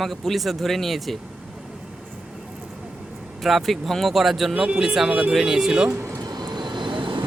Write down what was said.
আমাকে পুলিশে ধরে নিয়েছে, ট্রাফিক ভঙ্গ করার জন্য পুলিশে আমাকে ধরে নিয়েছিল।